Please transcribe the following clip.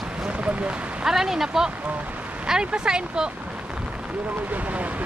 Arani na po. Ari pasain po. Yun naman dyan sa mga.